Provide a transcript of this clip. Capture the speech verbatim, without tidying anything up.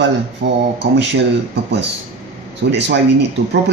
For commercial purpose. So that's why we need to properly.